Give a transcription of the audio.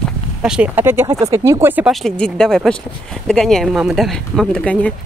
Пошли. Опять я хотела сказать, Никося, пошли. Дить, давай, пошли. Догоняем маму, давай. Маму догоняем.